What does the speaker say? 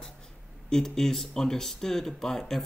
it is understood by